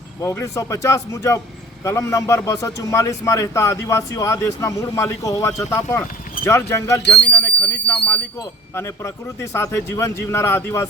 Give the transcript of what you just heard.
1950 મુજબ કલમ નંબર 244માં રહેતા આદિવાસીઓ આ દેશના મૂળ માલિકો હોવા છતાં પણ જળ, જંગલ, જમીન અને ખનિજના માલિકો અને પ્રકૃતિ સાથે જીવન જીવનારા આદિવાસી.